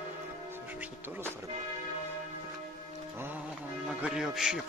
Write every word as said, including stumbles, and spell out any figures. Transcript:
Слышишь, тут тоже старый город? А, на горе вообще.